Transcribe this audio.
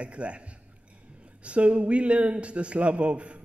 Like that. So we learned this love of